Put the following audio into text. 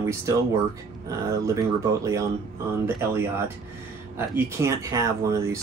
We still work living remotely on the Eliot. You can't have one of these